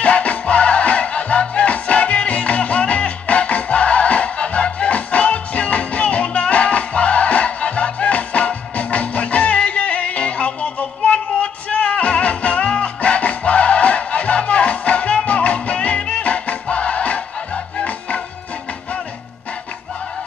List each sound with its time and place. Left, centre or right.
0.0 s music: left
16.0 s music: left